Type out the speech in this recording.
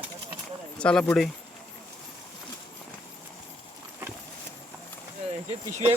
चला पुढे. पिशवी.